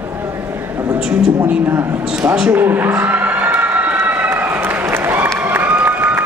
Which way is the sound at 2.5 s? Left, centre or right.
Right.